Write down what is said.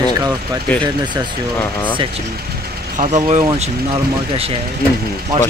Korobka, diferensiasiya yox, 8 kimi. Xadavoy 10 kimi, normal qəşəng. Maşın.